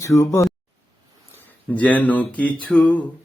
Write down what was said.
যেন কিছু।